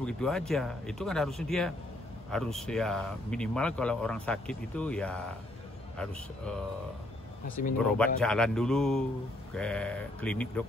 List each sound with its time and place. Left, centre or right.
0.0 s speech: centre
7.4 s speech: left
7.8 s speech: centre